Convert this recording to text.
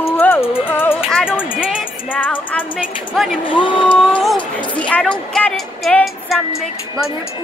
Oh, I don't dance now, I make money move. See, I don't gotta dance, I make money.